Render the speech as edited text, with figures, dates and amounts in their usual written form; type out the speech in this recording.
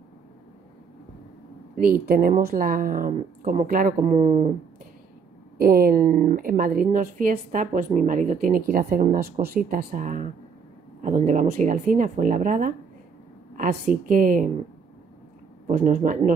Y tenemos la, como claro, como en Madrid no es fiesta, pues mi marido tiene que ir a hacer unas cositas a donde vamos a ir al cine, a Fuenlabrada. Así que pues nos